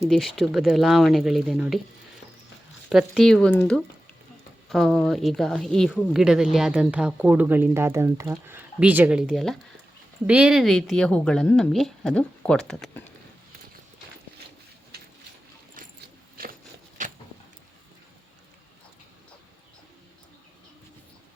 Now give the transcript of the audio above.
ಇದೆಷ್ಟು ಬದಲಾವಣೆಗಳಿದೆ ನೋಡಿ. ಪ್ರತಿಯೊಂದು ಈಗ ಈ ಗಿಡದಲ್ಲಿ ಆದಂತಹ ಕೋಡುಗಳಿಂದ ಆದಂತಹ ಬೀಜಗಳಿದೆಯಲ್ಲ, ಬೇರೆ ರೀತಿಯ ಹೂಗಳನ್ನು ನಮಗೆ ಅದು ಕೊಡ್ತದೆ.